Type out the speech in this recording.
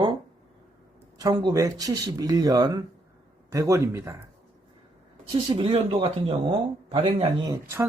1971년 100원입니다. 71년도 같은 경우 발행량이